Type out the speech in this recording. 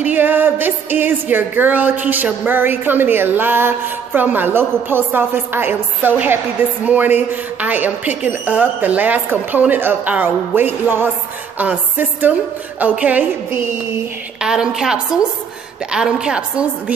Media. This is your girl, Keisha Murray, coming in live from my local post office. I am so happy this morning. I am picking up the last component of our weight loss system, okay? The Atom capsules.